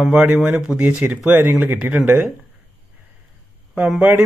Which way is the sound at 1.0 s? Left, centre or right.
Centre.